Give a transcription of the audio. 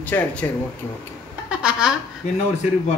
சரி சரி, okay okay. என்ன ஒரு சிரிப்பு.